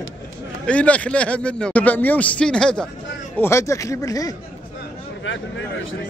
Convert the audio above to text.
إلا خلاها منه. 760 هذا، وهذاك اللي من هي 428.